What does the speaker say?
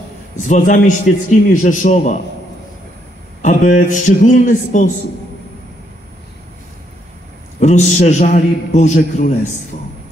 Z władzami świeckimi Rzeszowa, aby w szczególny sposób rozszerzali Boże Królestwo.